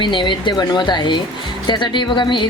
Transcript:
मी नैवेद्य बनवत आहे. त्यासाठी बघा मी.